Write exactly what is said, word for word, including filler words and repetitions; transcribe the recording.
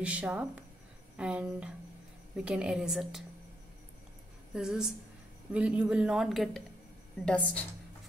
Sharp, and we can erase it. This is will you will not get dust.